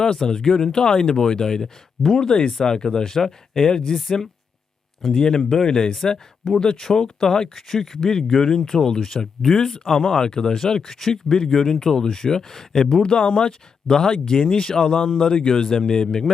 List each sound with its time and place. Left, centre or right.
0.0 s speech: left
3.7 s speech: left
3.9 s speech: centre
5.6 s speech: left
5.9 s speech: centre
6.6 s speech: left
7.7 s speech: centre
7.9 s speech: centre
10.2 s speech: left
13.0 s speech: left
15.7 s speech: centre